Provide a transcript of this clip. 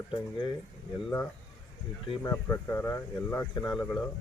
ಎಲ್ಲ ಈ tree map ಪ್ರಕಾರ ಎಲ್ಲ ಕೆನಾಲ್ಗಳು.